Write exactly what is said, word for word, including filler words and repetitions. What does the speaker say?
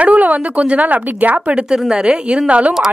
நடுவுல வந்து கொஞ்ச நாள் அப்படி கேப் எடுத்திருந்தாரு. இருந்தாலும்.